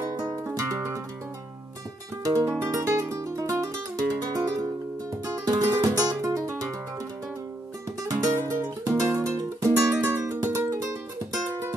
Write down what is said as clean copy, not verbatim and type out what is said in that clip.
(no speech)